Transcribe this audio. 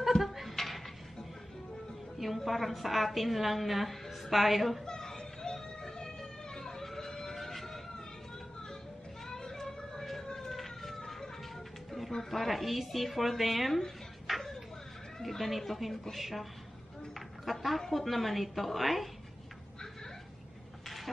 Yung parang sa atin lang na style. Pero para easy for them, gaganituhin ko siya. Katakot naman ito ay.